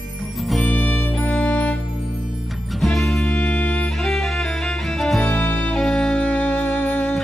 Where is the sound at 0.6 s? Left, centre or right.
Left.